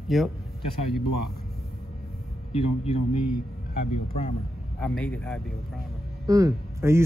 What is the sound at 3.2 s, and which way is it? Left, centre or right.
Speech, left.